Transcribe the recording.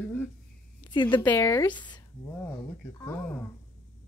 See the bears? Wow, look at that.